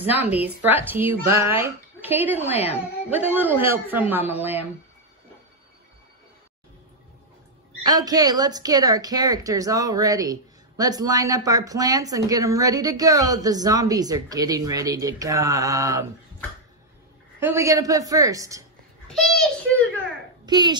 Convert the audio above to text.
Zombies brought to you by Caden Lamb, with a little help from Mama Lamb. Okay, let's get our characters all ready. Let's line up our plants and get them ready to go. The zombies are getting ready to come. Who are we gonna put first? Pea Shooter. Pea.